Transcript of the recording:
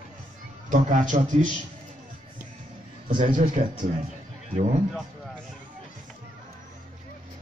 Takács Attis. Az egy vagy kettő? Jó.